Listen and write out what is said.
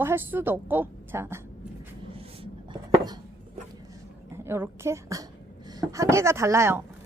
할 수도 없고, 자, 요렇게 한 개가 달라요.